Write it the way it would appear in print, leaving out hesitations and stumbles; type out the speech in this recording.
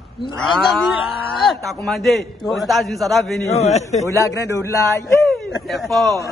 Ah, t'as commandé. Aux États-Unis, ça doit venir. Ouais. Au la grain de là, c'est fort.